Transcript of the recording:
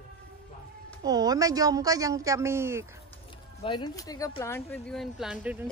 โอ้ยมะยมก็ยังจะมีอีก Why don't you take a plant with you and plant it in?